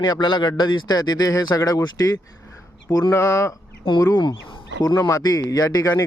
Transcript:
आपल्याला गड्डा दिसत आहे, तिथे हे सगळ्या गोष्टी पूर्ण मुरुम, पूर्ण माती या ठिकाणी.